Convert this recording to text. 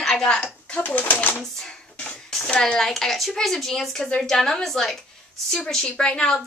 I got a couple of things that I like. I got two pairs of jeans because their denim is like super cheap right now.